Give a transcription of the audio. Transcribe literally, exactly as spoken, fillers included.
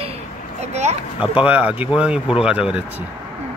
얘들아? 아빠가 아기 고양이 보러 가자 그랬지.